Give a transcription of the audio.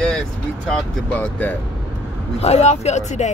Yes, we talked about that. How y'all feel today?